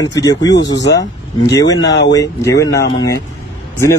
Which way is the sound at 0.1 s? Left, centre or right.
Centre.